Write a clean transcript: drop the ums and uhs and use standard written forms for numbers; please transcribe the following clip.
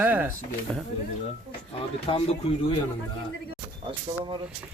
Nasıl geldik böyle ya? Abi tam da kuyruğu yanında ha. Aç kalamarı.